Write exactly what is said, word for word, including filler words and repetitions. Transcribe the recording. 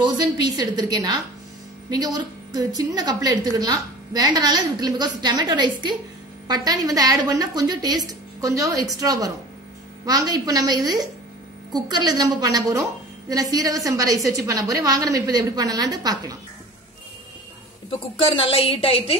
Frozen piece எடுத்திருக்கேன்னா நீங்க ஒரு சின்ன கப்ல எடுத்துக்கலாம், வேண்டனால விட்டுலாம். Because tomato ரைஸ்க்கு பட்டாணி வந்து ஆட் பண்ணா கொஞ்சம் டேஸ்ட் கொஞ்சம் எக்ஸ்ட்ரா வரும். வாங்க இப்போ நம்ம இது குக்கர்ல இது நம்ம பண்ண போறோம். இது நான் சீரக சம்பா ரைஸ் வச்சு பண்ண போறேன். வாங்க நம்ம இப்போ இதை எப்படி பண்ணலாம்னு பார்க்கலாம். இப்போ குக்கர் நல்லா ஹீட் ஆயிட்டு.